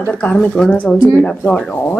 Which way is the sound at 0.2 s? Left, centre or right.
Centre.